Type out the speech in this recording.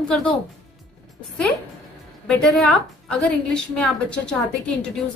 कर दो, उससे बेटर है आप अगर इंग्लिश में आप बच्चा चाहते कि इंट्रोड्यूस।